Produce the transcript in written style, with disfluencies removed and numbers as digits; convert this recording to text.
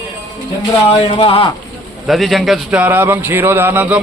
చంద్రాయ నమః. దది శంకచారాభం క్షీరోదానందం.